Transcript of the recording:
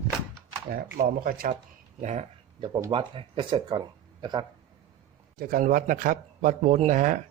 นะฮะมองไม่ค่อยชัดนะฮะเดี๋ยวผมวัดให้เสร็จก่อนนะครับ เจอกันวัดนะครับ วัดโวลต์นะฮะ